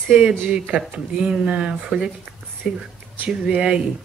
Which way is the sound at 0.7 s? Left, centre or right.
Right.